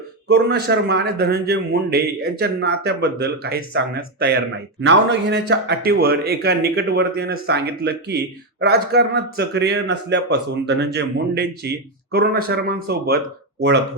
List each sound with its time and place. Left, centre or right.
0.3 s a man's voice: right